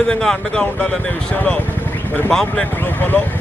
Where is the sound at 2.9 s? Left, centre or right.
Left.